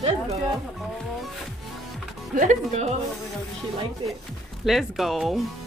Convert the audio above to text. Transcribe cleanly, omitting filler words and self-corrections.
Let's go. Let's go. She liked it. Let's go.